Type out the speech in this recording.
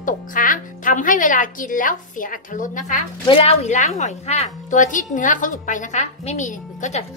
ตกค้างทำให้เวลากินแล้วเสียอรรถรสนะคะ เวลาหวีล้างหอยค่ะ ตัวที่เนื้อเขาหลุดไปนะคะ ไม่มีหวีก็จะ